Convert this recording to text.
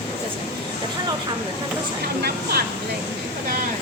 จะฉันแต่ถ้าเราทำเนี่ยท่านก็ฉัน ทำน้ำปั่นอะไรอย่างเงี้ยก็ได้